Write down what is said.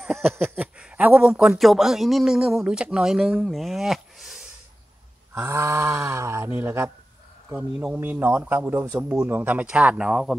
เอาครับผมก่อนจบอีกนิดนึงครับผมดูจักหน่อยนึงเนี่ย นี่แหละครับ ก็มีนงมีหนอนความอุดมสมบูรณ์ของธรรมชาติเนาะก็